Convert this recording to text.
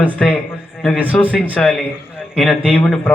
వస్తే నువ్వు విశ్వసించాలి, ఈయన దేవుని.